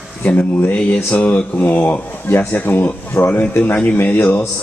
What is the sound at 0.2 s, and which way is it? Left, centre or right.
Speech, left.